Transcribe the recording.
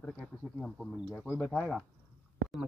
Capacity हमको मिल जाए, कोई बताएगा?